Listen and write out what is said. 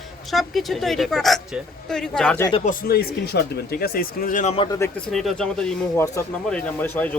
সব কিছু তৈরি করা যার যেটা পছন্দ স্ক্রিনশট দিবেন, ঠিক আছে? স্ক্রিনে যে নাম্বারটা দেখতেছেন এটা হচ্ছে আমাদের imo WhatsApp number, এই নাম্বারে সবাই।